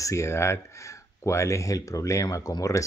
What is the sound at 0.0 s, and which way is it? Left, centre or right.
Speech, left.